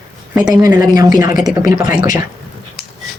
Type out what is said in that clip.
May time nga na lagi niya akong kinakagat pag pinapakain ko siya.